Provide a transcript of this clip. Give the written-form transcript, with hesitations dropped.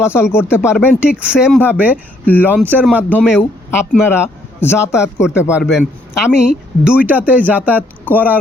চলাচল করতে পারবেন, ঠিক সেমভাবে লঞ্চের মাধ্যমেও আপনারা যাতায়াত করতে পারবেন। আমি দুইটাতেই যাতায়াত করার।